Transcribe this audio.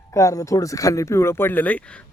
कारलं थोडंसं खाल्ले पिवळं पडलेलं आहे.